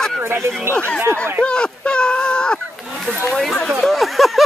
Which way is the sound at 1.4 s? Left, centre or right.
Centre.